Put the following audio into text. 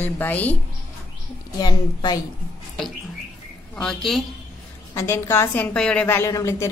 By n pi. Okay, and then cos n pi ஓட value நம்மளுக்கு.